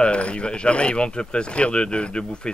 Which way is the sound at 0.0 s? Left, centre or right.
Left.